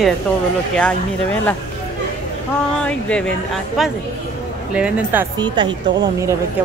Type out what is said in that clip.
Mire todo lo que hay, mire, venla. Ay, le venden, ay, pase. Le venden tacitas y todo, mire, ve qué.